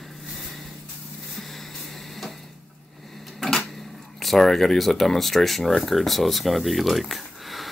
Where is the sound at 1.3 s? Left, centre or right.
Centre.